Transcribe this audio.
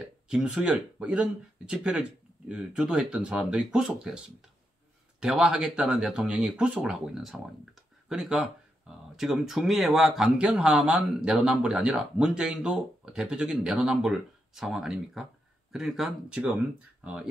김수열 뭐 이런 집회를 주도했던 사람들이 구속되었습니다. 대화하겠다는 대통령이 구속을 하고 있는 상황입니다. 그러니까 지금 추미애와 강경화만 내로남불이 아니라 문재인도 대표적인 내로남불 상황 아닙니까? 그러니까 지금.